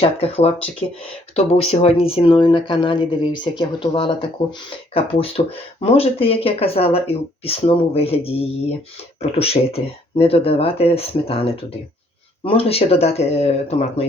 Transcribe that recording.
Дівчатка, хлопчики, хто був сьогодні зі мною на каналі, дивився, як я готувала таку капусту. Можете, як я казала, і в пісному вигляді її протушити, не додавати сметани туди. Можна ще додати томатної.